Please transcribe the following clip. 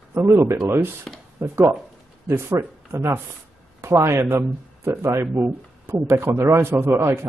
a little bit loose. They've got enough play in them that they will pull back on their own. So I thought, okay,